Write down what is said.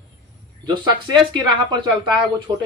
जो सक्सेस की राह पर चलता है वो छोटे।